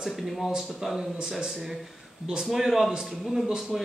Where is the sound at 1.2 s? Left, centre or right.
Centre.